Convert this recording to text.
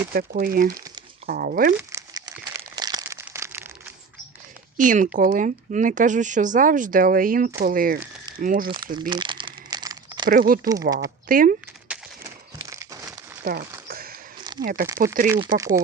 Такої кави. Інколи, не кажу, що завжди, але інколи можу собі приготувати. Так, я так по три упаковки.